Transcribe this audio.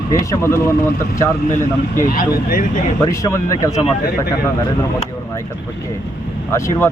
ದೇಶ ಮೊದಲು ಅನ್ನುವಂಥ ವಿಚಾರದ ಮೇಲೆ ನಂಬಿಕೆ ಇಟ್ಟು ಪರಿಶ್ರಮದಿಂದ ಕೆಲಸ ಮಾಡ್ತಿರ್ತಕ್ಕಂಥ ನರೇಂದ್ರ ಮೋದಿಯವರ ನಾಯಕತ್ವಕ್ಕೆ ಆಶೀರ್ವಾದ.